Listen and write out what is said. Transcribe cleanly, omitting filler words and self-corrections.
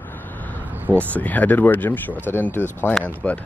We'll see. I did wear gym shorts. I didn't do this planned, but